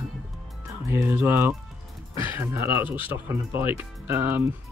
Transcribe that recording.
Down here as well. And that was all stock on the bike.